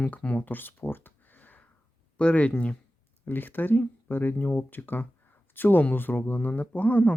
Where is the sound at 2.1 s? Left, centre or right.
Left.